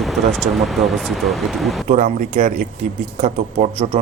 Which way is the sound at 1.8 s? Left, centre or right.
Right.